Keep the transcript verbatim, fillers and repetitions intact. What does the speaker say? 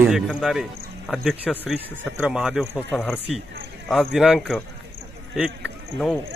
खंदारे, अध्यक्ष, श्री सत्र महादेव संस्थान हरसी. आज दिनांक एक नऊ.